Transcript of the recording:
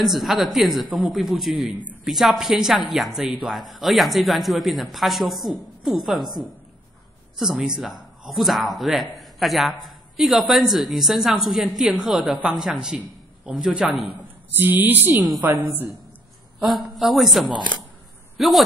子它的电子分布并不均匀，比较偏向氧这一端，而氧这一端就会变成 partial 负，部分负，这什么意思啊？好复杂哦，对不对？大家，一个分子你身上出现电荷的方向性，我们就叫你极性分子。为什么？如果